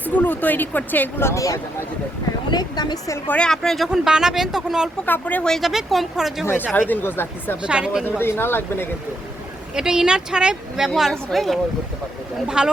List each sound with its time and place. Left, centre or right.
0.0 s speech: left
1.3 s speech: left
2.5 s speech: left
3.4 s speech: centre
3.8 s speech: centre
5.0 s speech: left
5.4 s speech: centre
6.7 s speech: left
7.6 s speech: centre
8.2 s speech: left
9.7 s speech: centre
12.5 s speech: centre